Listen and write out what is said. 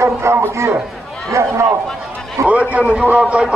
កម្ពុជាអ្នកឆ្នោតធ្វើជានាយករដ្ឋមន្ត្រី។